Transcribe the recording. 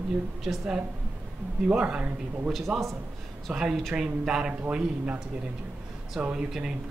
You're just that you are hiring people, which is awesome. So how do you train that employee not to get injured? So you can.